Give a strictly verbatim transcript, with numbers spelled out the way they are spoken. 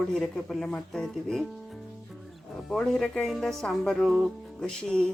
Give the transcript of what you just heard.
ಹೀರೆಕಾಯಿ ಪಲ್ಯ ಮಾಡ್ತಾಯಿದ್ದೀವಿ. ಬೋಳು ಹೀರೆಕಾಯಿಂದ ಸಾಂಬಾರು, ಗಶಿ.